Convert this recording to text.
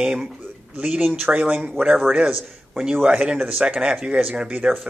Game, leading, trailing, whatever it is, when you head into the second half, you guys are going to be there for